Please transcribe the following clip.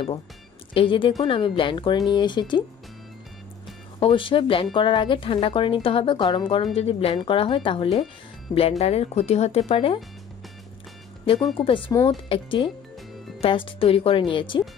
এই যে দেখুন, আমি ব্লেন্ড করে নিয়ে এসেছি। অবশ্যই ব্লেন্ড করার আগে ঠান্ডা করে নিতে হবে। গরম গরম যদি ব্লেন্ড করা হয় তাহলে ব্লেন্ডারের ক্ষতি হতে পারে। দেখুন, খুব স্মুথ একটি পেস্ট তৈরি করে নিয়েছি।